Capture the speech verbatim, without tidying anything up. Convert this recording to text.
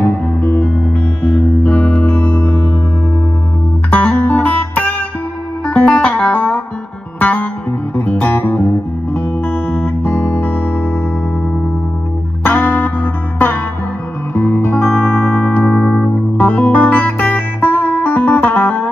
(no speech)